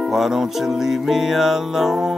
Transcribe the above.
Why don't you leave me alone?